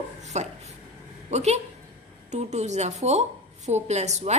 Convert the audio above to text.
5. Okay, 2 2s are 4, 4 plus 1.